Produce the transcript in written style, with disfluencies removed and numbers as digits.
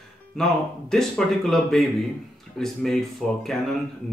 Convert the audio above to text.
Now this particular baby is made for Canon,